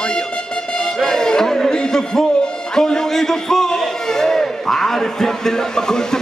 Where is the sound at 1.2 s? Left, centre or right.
Centre.